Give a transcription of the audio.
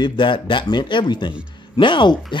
That that meant everything. Now,